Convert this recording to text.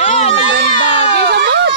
Ganda. Gisa mo.